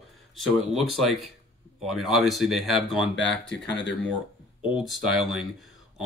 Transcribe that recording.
So it looks like, well, I mean, obviously they have gone back to kind of their more old styling.